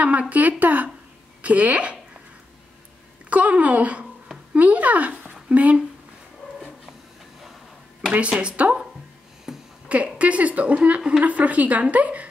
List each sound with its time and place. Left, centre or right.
0.0 s a woman's voice: right
3.3 s a woman's voice: right
8.1 s a woman's voice: right
9.5 s a sound: centre
10.1 s a woman's voice: right